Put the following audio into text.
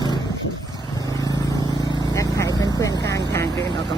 ทักทายเพื่อนๆข้างทางเดินออกกำ